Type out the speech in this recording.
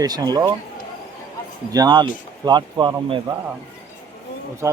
స్టేషన్లో జనాలు ప్లాట్ఫారం మీద ఒకసారి.